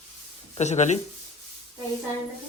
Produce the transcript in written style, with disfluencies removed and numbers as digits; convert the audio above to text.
कशी खाली? काही सांडलं.